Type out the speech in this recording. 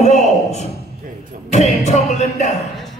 Walls came tumbling down.